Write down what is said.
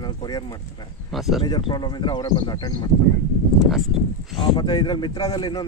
Courier ಮಾಡ್ತಾರೆ. ಹಾಂ sir. Major problem ಇದ್ರೆ ಅವರೇ ಬಂದು ಅಟೆಂಡ್ ಮಾಡ್ತಾರೆ. ಹಾಂ ಸರ್. ಮತ್ತೆ ಇದ್ರಲ್ಲಿ ಮಿತ್ರದಲ್ಲಿ ಇನ್ನೊಂದು.